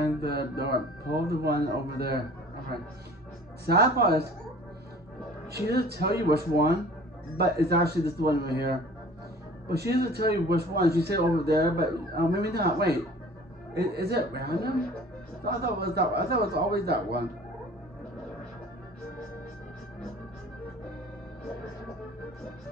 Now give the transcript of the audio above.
The door. Pull the one over there. Okay. Sad part is, she doesn't tell you which one, but it's actually this one right here. But she doesn't tell you which one. She said over there, but maybe not. Wait, is it random? I thought it was that. I thought it was always that one.